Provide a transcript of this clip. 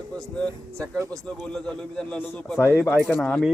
सकाळपासून बोलणं चालू आहे. मी त्यांना म्हणलं दुपार साहेब, ऐका ना, आम्ही.